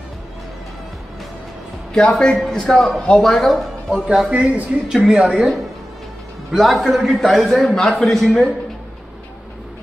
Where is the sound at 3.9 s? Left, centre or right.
Centre.